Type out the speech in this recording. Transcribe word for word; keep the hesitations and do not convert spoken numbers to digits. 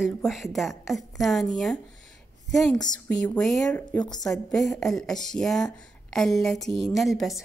الوحدة الثانية. Things we wear يقصد به الأشياء التي نلبسها.